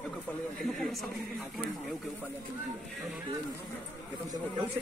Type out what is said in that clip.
É o que eu falei aquele dia. É o que eu falei aquele dia. É futebol. Eu sei.